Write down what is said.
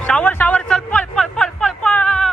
Shower shower, चल, पळ पळ पळ पळ पळ.